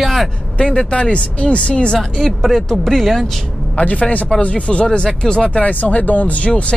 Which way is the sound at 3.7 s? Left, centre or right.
Left.